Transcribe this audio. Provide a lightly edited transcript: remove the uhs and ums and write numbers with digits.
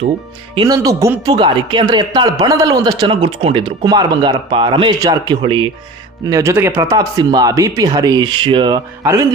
ಇನ್ನೊಂದು ಗುಂಪುಗಾರಿಕೆ. ಅಂದರೆ ಯತ್ನಾಳ್ ಬಣದಲ್ಲಿ ಒಂದಷ್ಟು ಜನ ಗುರುತಿಸ್ಕೊಂಡಿದ್ರು. ಕುಮಾರ್ ಬಂಗಾರಪ್ಪ, ರಮೇಶ್ ಜಾರಕಿಹೊಳಿ, ಜೊತೆಗೆ Pratap Simha, BP Harish, Arvind.